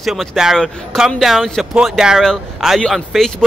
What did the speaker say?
So much, Daryl. Come down, support Daryl. Are you on Facebook?